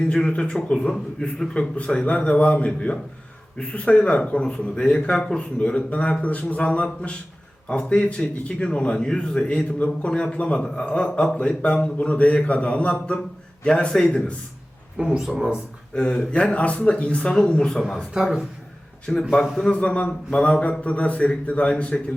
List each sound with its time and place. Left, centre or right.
0.0 s a man's voice: centre
1.2 s a man's voice: left
10.1 s a man's voice: centre
14.9 s speech: centre
16.0 s a man's voice: centre
17.7 s speech: centre
17.9 s speech: centre
19.1 s a man's voice: centre
19.7 s a man's voice: left